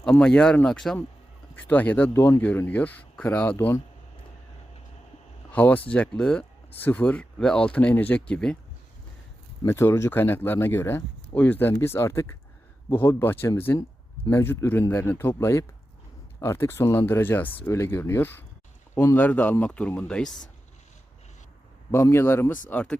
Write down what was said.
Ama yarın akşam Kütahya'da don görünüyor. Kırağı don. Hava sıcaklığı 0 ve altına inecek gibi meteoroloji kaynaklarına göre. O yüzden biz artık bu hobi bahçemizin mevcut ürünlerini toplayıp artık sonlandıracağız. Öyle görünüyor. Onları da almak durumundayız. Bamyalarımız artık